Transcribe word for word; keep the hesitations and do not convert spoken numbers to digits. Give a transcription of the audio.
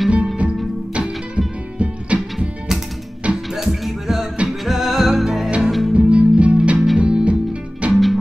Let's keep it up, keep it up, yeah.